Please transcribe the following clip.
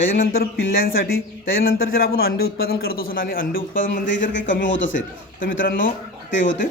त्याच्यानंतर पिल्ल्यांसाठी, त्याच्यानंतर जर आपण अंडे उत्पादन करत असू आणि अंडे उत्पादनमध्ये जर काही कमी होत असेल तर मित्रांनो ते होते.